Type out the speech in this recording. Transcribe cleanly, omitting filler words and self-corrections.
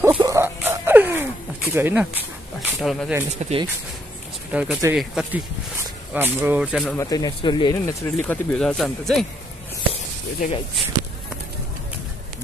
अस्तिको होइन हस्पिटलमा चाहिँ हेर्नुहोस् कति है, हस्पिटलको चाहिँ कति हाम्रो च्यानलमा चाहिँ नेचुरली होइन, नेचुरली कति भ्यू आएको छ हाम्रो चाहिँ। यो चाहिँ गाइज।